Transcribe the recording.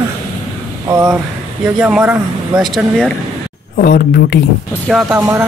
और ये हो गया हमारा वेस्टर्न वेयर और ब्यूटी। उसके बाद हमारा।